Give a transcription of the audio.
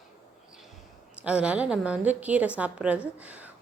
அதனால் நம்ம வந்து கீரை சாப்பிட்றது.